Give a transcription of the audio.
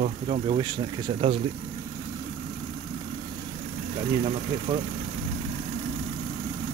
I don't be wasting it because it does leak. Got a new number plate for it.